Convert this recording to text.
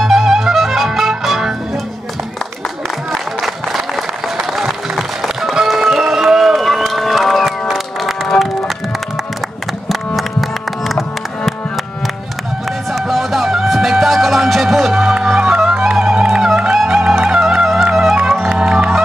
Puteți aplauda, spectacolul a început!